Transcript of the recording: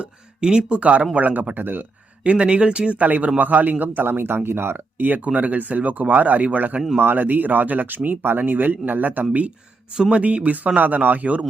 இனிப்பு காரம் வழங்கப்பட்டது. இந்த நிகழ்ச்சியில் தலைவர் மகாலிங்கம் தலைமை தாங்கினார். இயக்குநர்கள் செல்வகுமார், அறிவழகன், மாலதி, ராஜலட்சுமி, பழனிவேல், நல்லதம்பி, சுமதி, விஸ்வநாதன் ஆகியோர்.